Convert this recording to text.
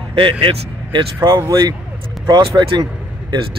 It's probably, prospecting is